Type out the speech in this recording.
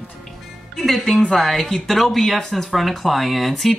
To me. He did things like he throw BFs in front of clients, he